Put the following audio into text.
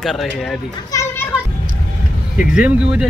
कर रहे हैं अभी। एग्जाम की वजह।